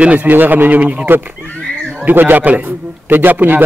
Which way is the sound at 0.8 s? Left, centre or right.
Right.